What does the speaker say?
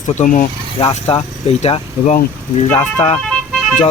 ব্যস্ততম রাস্তা এইটা এবং রাস্তা।